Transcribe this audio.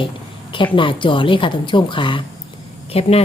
แคปหน้าจอเลยค่ะท่านผู้ชมค่ะ แคปหน้า